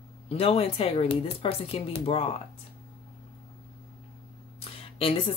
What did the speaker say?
No integrity. This person can be brought. And this is